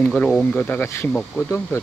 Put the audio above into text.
걸 옮겨다가 심었거든.